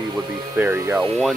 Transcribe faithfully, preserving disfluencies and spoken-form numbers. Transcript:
Would be fair. You got one.